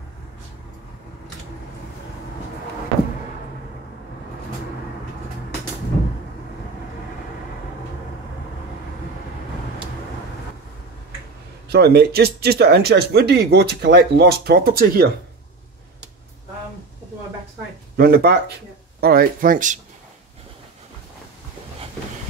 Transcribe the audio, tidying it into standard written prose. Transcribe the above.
Sorry mate, just out of interest, where do you go to collect lost property here? Up on my backside. Round the back? Yeah. Alright, thanks.